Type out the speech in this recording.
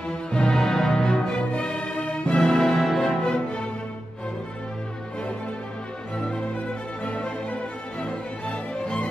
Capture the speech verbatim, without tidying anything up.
(no speech)